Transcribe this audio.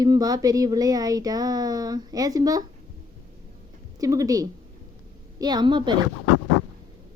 Simba பெரிய பிள்ளை ஆயிட்டா. ஏ சிம்பா, சிம்புக்குட்டி, ஏ அம்மா பேரு.